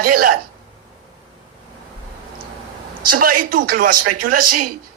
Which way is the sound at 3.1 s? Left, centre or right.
Right.